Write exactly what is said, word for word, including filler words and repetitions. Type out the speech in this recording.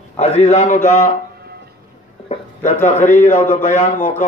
عزیزانو، دا د تقریر او د بیان موقع.